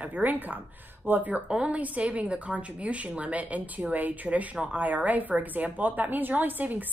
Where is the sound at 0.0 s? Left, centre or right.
Right.